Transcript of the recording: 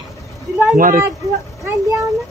उहाँ।